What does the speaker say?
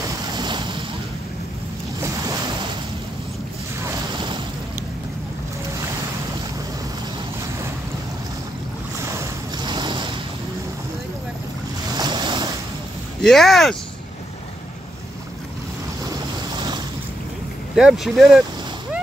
Yes! Deb, she did it.